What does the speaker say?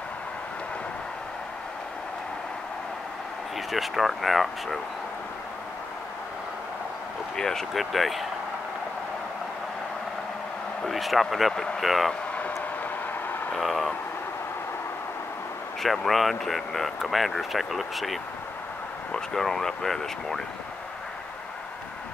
He's just starting out, so hope he has a good day. We'll be stopping up at Seven Runs and Commanders, take a look and see what's going on up there this morning.